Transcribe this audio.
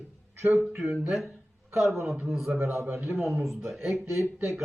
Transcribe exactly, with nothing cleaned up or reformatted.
Çöktüğünde karbonatınızla beraber limonunuzu da ekleyip tekrar